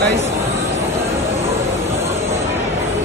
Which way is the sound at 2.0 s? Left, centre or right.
Centre.